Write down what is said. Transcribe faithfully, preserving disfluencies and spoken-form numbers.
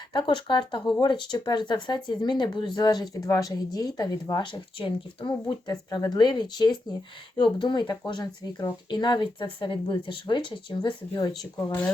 Також карта говорить, що перш за все ці зміни будуть залежати від ваших дій та від ваших вчинків. Тому будьте справедливі, чесні і обдумайте кожен свій крок. І навіть це все відбудеться швидше, чим ви собі очікували.